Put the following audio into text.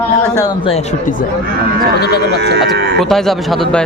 দাম চাই 61 চাই। কত টাকার বাচ্চা? আচ্ছা, কোথায় যাবে সাদত ভাই?